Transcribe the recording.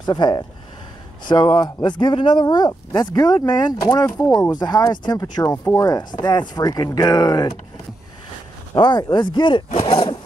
I've had. So let's give it another rip. That's good, man. 104 was the highest temperature on 4S. That's freaking good. All right, let's get it.